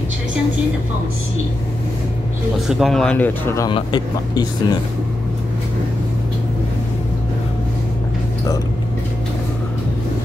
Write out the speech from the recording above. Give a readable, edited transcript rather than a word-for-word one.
车厢间的缝隙。我是公关列车长的110年。